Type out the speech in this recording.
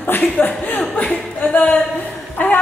Like that. And then I have.